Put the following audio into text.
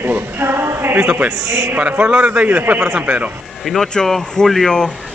Listo pues, para Fort Lauderdale y después para San Pedro. Pinocho, Julio.